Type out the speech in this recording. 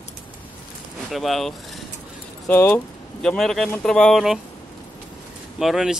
Ang trabaho. So, gamay ra kay mong trabaho, no. Mao ni.